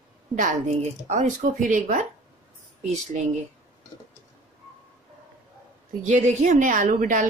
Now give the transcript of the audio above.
डाल देंगे और इसको फिर एक बार पीस लेंगे। तो ये देखिए हमने आलू भी डाल।